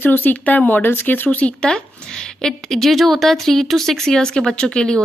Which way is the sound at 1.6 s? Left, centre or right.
Centre.